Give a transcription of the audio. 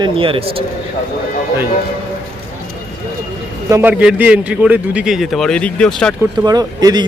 Nearest. এই number gate দিয়ে entry করে দুদিকেই যেতে পারো, এদিক দিয়েও স্টার্ট করতে পারো, এদিক।